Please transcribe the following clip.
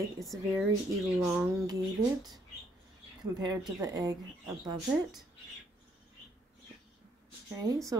It's very elongated compared to the egg above it. Okay, so